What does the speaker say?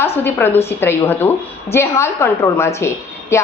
સુધી પ્રદૂષિત રહ્યું હતું, જે હાલ કંટ્રોલમાં છે. ત્યાં.